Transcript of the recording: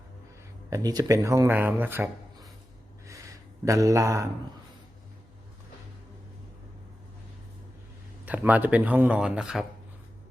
อันนี้จะเป็นห้องน้ำนะครับ ด้านล่าง ถัดมาจะเป็นห้องนอนนะครับ